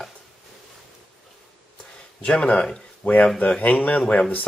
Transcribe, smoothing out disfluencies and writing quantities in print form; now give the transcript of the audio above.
Gemini, we have the Hangman, we have the